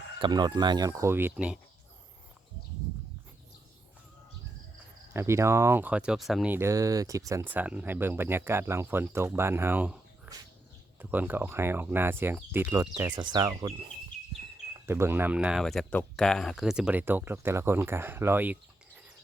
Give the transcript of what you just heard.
กำหนดมาย้อนโควิดนี่ นะพี่น้อง ขอจบส่ำนี้เด้อ คลิปสั้นๆ ให้เบิ่งบรรยากาศหลังฝนตกบ้านเฮา ทุกคนก็ออกไฮ่ออกนา เสียงติดรถแต่เช้าๆ พุ้น ไปเบิ่งน้ำนาว่าจะตกกล้า คือสิบ่ได้ตกดอก แต่ละคนก็รออีก